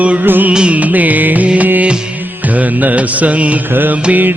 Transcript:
തൊഴുന്നേൻ ഘനസംഘമിട.